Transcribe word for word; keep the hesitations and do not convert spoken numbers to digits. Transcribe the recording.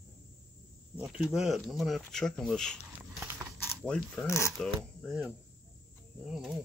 Not too bad. I'm gonna have to check on this white variant though. Man, I don't know.